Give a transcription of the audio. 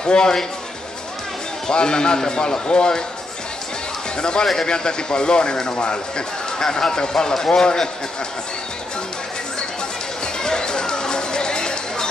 Fuori, palla, un'altra palla fuori. Meno male che abbiamo tanti palloni, meno male. Un'altra palla fuori.